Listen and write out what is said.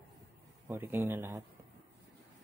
Working na lahat.